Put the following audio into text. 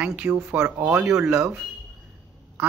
Thank you for all your love.